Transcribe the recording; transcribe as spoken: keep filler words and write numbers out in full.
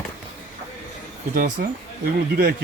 এটা আছে, এগুলো দুটো একই।